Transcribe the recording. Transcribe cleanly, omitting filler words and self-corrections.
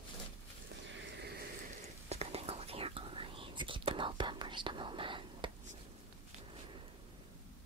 Just gonna take a look at your eyes. Keep them open for just a moment.